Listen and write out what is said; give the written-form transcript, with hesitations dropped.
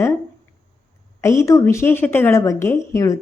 ಐದು ವಿಶೇಷತೆಗಳ ಬಗ್ಗೆ ಹೇಳುತ್ತೇನೆ.